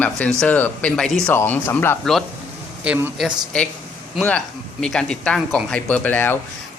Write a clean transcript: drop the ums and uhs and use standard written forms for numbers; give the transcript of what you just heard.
Map Sensor เป็นใบที่ 2สำหรับรถ MSX เมื่อมีการติดตั้งกล่อง Hyper ไปแล้ว